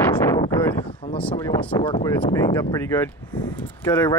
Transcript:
It's no good unless somebody wants to work with it. It's banged up pretty good. Got a